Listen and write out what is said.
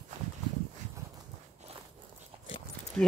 You